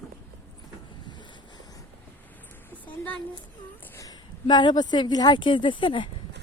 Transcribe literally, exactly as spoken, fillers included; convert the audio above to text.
Sen de annesi. Merhaba sevgili herkes desene.